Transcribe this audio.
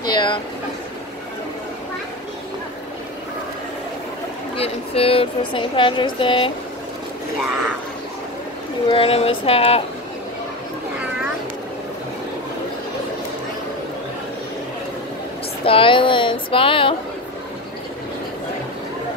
Yeah. Getting food for St. Patrick's Day. Yeah. You wearing him his hat? Yeah. Styling. Smile.